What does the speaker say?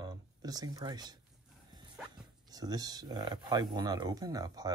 The same price. So this I probably will not open. I'll probably